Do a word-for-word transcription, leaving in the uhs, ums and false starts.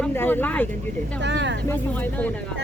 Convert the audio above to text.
ได้ไล่กันอยู่เด็ จ้า แม่อยู่คน